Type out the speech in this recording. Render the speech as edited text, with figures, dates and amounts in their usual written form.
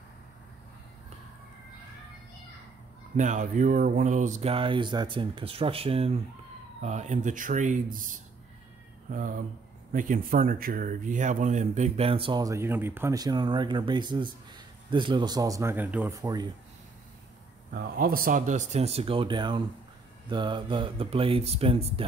Now, if you're one of those guys that's in construction, in the trades, making furniture, if you have one of them big bandsaws that you're going to be punishing on a regular basis, this little saw's not going to do it for you. All the sawdust tends to go down. The blade spins down.